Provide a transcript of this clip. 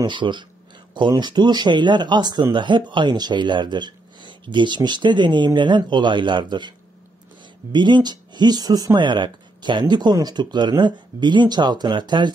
Konuşur. Konuştuğu şeyler aslında hep aynı şeylerdir. Geçmişte deneyimlenen olaylardır. Bilinç hiç susmayarak kendi konuştuklarını bilinçaltına.